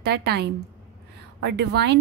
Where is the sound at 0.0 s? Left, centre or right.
Right.